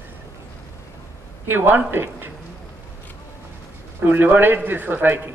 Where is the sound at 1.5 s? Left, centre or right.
Right.